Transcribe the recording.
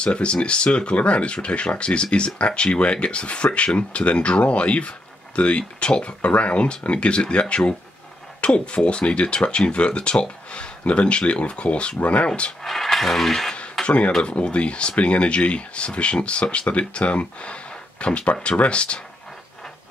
Surface in its circle around its rotational axis is actually where it gets the friction to then drive the top around, and it gives it the actual torque force needed to actually invert the top. And eventually it will of course run out, and it's running out of all the spinning energy sufficient such that it comes back to rest.